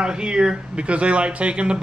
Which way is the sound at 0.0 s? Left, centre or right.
Right.